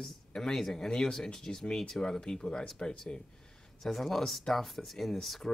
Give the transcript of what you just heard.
amazing. And he also introduced me to other people that I spoke to. So there's a lot of stuff that's in the script.